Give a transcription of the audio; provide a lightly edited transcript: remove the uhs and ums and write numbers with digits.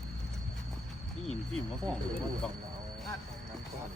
ได้ยินฟิล์มว่าฟ้องบัง